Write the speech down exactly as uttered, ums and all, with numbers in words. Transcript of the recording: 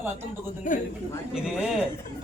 வத்தம் துக்கத்துன்னு கேள்விப்பட்டேன். இது.